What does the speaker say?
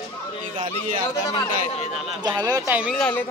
झाली, अर्धा मिनिट आहे. झालं, टायमिंग झाले.